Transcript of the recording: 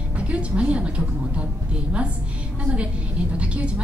竹内まりやの曲も歌っています。なので、竹内ま